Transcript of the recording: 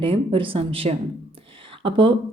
ഒരു സംശയമാണ്. അപ്പോൾ